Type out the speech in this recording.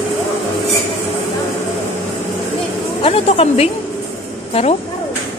Ano to, kambing? Karo?